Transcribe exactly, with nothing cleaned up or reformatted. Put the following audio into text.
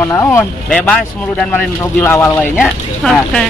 Naon, bebas muludan malin Rabiul Awal wae nya. Nah, Oke.